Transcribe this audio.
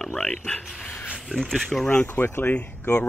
All right. Let me just go around quickly. Go